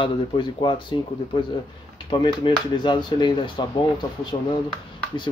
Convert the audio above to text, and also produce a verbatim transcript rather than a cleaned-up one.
Depois de quatro, cinco, depois é, equipamento meio utilizado, se ele ainda está bom, está funcionando. E se